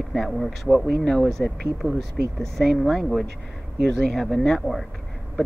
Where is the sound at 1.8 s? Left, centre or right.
Left.